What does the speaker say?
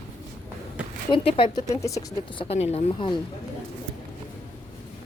25 to 26 dito sa kanila. Mahal.